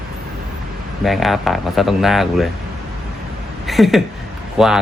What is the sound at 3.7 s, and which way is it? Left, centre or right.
Speech, centre.